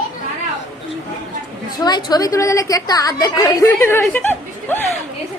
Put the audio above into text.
সবাই ছবি তুলে দিলে কেকটা অর্ধেক করে দিবে।